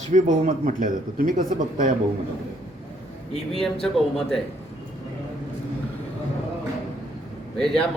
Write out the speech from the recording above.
पाशवी बहुमत म्हटलं जातं. तुम्ही कसं बघता या बहुमताकडे? EVMचं बहुमत आहे. म्हणजे ज्या